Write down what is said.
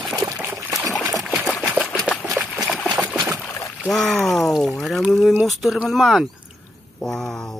Wow, ada mumi monster teman-teman. Wow.